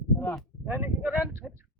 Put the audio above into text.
এখানে কি করেন?